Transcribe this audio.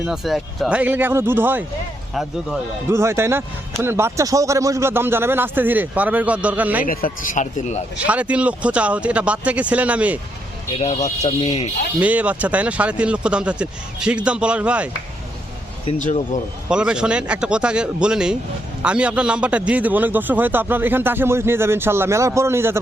আছে একটা। ভাই, এগুলো কি এখনো দুধ হয়? হ্যাঁ, দুধ হয় ভাই। দুধ হয়, তাই না? শোনেন, বাচ্চা সহকারে মহিষগুলোর দাম জানাবেন আস্তে ধীরে, পারবের করার দরকার নাই। এটা চাচ্ছে 3.5 লাখ। 3.5 লক্ষ চাওয়া হচ্ছে। এটা বাচ্চাকে ছেলে না মেয়ে? এটা বাচ্চা মেয়ে। মেয়ে বাচ্চা, তাই না? 3.5 লক্ষ দাম চাচ্ছেন। ফিক্স দাম পলাশ ভাই? 300-র উপর। পলাশ ভাই শোনেন, একটা কথা আগে বলে নেই, আমি আপনার নাম্বারটা দিয়ে দেবো। অনেক দর্শক হয়তো আপনার এখান থেকে আসে মহিষ নিয়ে যাবে ইনশাল্লাহ, মেলার পরও নিয়ে যেতে।